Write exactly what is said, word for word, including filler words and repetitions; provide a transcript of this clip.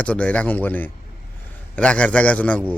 তো নাই, রাখুম কোনে, রাখার জায়গা তো নাকবো।